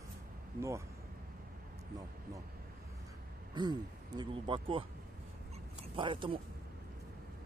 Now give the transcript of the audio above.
Но не глубоко, поэтому.